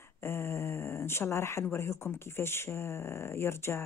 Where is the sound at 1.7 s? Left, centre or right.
Left.